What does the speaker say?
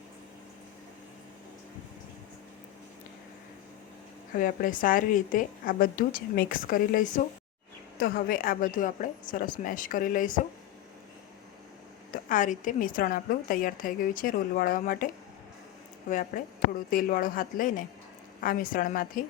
હવે આપણે સારી રીતે આ બધું જ મિક્સ કરી લઈશું. તો હવે આ બધું આપણે સરસ મેશ કરી લઈશું. તો આ રીતે મિશ્રણ આપણું તૈયાર થઈ ગયું છે રોલ વાળવા માટે. હવે આપણે થોડું તેલવાળો હાથ લઈને આ મિશ્રણમાંથી